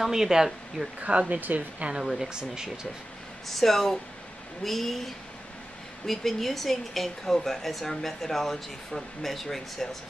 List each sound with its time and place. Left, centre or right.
0.0 s speech: centre
1.1 s a woman's voice: right
1.9 s speech: centre
3.5 s speech: centre